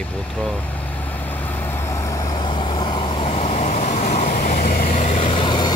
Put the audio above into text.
Putro.